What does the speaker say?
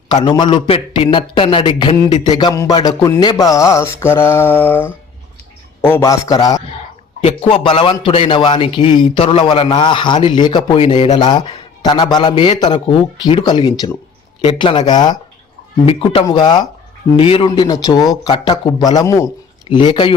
కనుమలు పెట్టి నట్టనడి గండి తెగంబడకున్నే భాస్కర. ఓ భాస్కర, ఎక్కువ బలవంతుడైన వానికి ఇతరుల వలన హాని లేకపోయిన ఎడల తన బలమే తనకు కీడు కలిగించును. ఎట్లనగా మిక్కుటముగా నీరుండినచో కట్టకు బలము లేకయు.